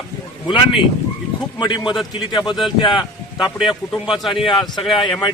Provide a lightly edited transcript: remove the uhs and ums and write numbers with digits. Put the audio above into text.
मुलांनी ही खूप मोठी मदत केली. त्याबद्दल त्या तापडे या कुटुंबाचा आणि या सगळ्या MI.